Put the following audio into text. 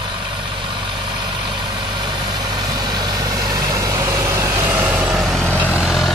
(no speech)